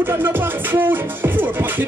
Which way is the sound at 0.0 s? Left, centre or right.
Right.